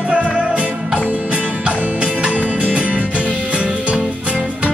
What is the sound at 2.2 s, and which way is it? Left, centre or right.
Music, right.